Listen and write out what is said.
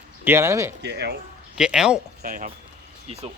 เกียร์อะไรนะพี่ เกียร์ L เกียร์ L ใช่ครับอีซู